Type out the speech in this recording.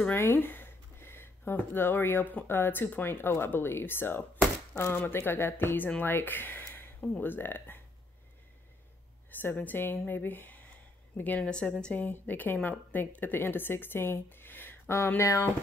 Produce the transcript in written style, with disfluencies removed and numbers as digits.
Terrain of the Aureal 2.0, I believe. So I think I got these in like, when was that? 17 maybe, beginning of 17. They came out, I think, at the end of 16. Now,